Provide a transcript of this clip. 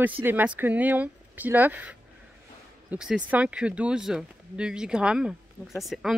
Aussi les masques néon Peel Off. Donc c'est 5 doses de 8 grammes. Donc ça c'est 1